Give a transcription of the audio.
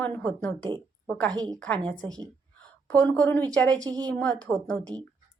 मन होत नव्हते व काही खाण्याचंही. फोन करून विचारायचीही हिंमत होत नव्हती.